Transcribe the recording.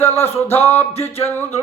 సుధాబ్ధి Chandru.